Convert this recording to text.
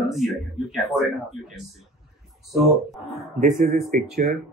Yeah, you can say. 4.5 You can say. So this is his picture.